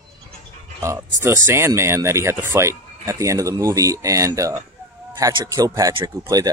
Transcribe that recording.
The Sandman that he had to fight at the end of the movie, and Patrick Kilpatrick, who played that